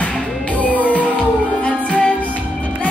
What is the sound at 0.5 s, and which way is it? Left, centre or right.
Music, left.